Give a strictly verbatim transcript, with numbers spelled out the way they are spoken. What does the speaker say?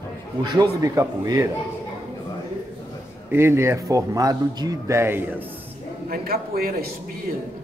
O jogo de capoeira, ele é formado de ideias. Ein Capoeira-Spiel.